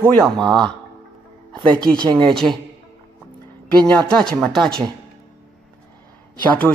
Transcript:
ဖိုးရောင်မှာ အသက်ကြီးခြင်းငယ်ခြင်း ပညာတတ်ခြင်းမတတ်ခြင်း ရာထူး။